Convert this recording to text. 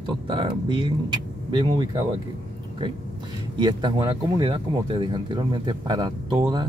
Esto está bien, bien ubicado aquí, ¿ok? Y esta es una comunidad, como te dije anteriormente, para todas.